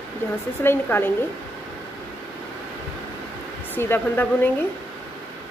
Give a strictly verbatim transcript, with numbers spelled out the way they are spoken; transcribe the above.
जहाँ से सिलाई निकालेंगे, सीधा फंदा बुनेंगे।